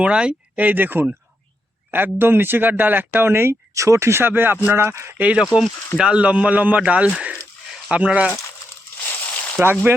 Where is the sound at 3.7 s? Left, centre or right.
Right.